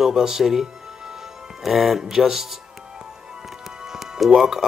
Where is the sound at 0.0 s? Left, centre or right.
Centre.